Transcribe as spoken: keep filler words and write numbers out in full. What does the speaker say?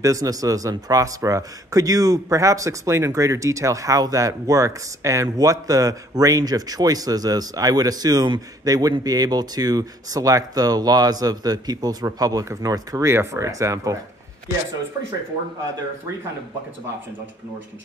Businesses and Prospera. Could you perhaps explain in greater detail how that works and what the range of choices is? I would assume they wouldn't be able to select the laws of the People's Republic of North Korea, for example. Correct, Correct. Yeah, so it's pretty straightforward. Uh, there are three kind of buckets of options entrepreneurs can